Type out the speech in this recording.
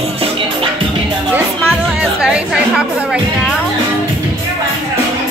This model is very, very popular right now.